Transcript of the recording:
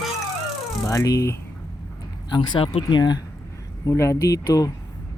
Bali, ang sapot niya mula dito.